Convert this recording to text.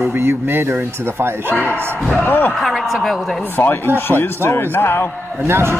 Ruby, you've made her into the fighter she is. Oh, character building. Fighting she is doing now. And now she's